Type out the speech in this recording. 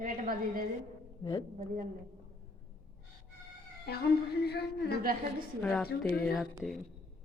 এটা বাজিয়ে দেয়। এখন রাত্রে রাত্রে।